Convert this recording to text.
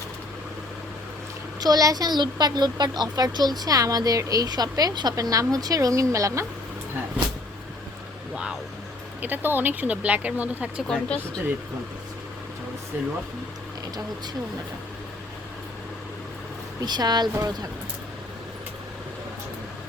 চলে আসেন, লুটপাট লুটপাট অফার চলছে আমাদের এই শপে। শপের নাম হচ্ছে রঙিন মেলা, না? হ্যাঁ। ওয়াও, এটা তো অনেক সুন্দর, ব্ল্যাকের মধ্যে থাকছে কন্ট্রাস্ট। সাথে রেড কন্ট্রাস্ট। এটা হবে সেলোয়ার। এটা হচ্ছে ওড়নাটা, বিশাল বড় থাকবে। এটা হচ্ছে।